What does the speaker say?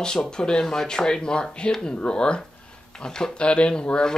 Also put in my trademark hidden drawer. I put that in wherever